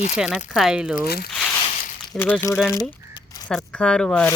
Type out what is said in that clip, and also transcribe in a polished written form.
ఈ చెనక్కాయలు ఇదిగో చూడండి, సర్కారు వారు.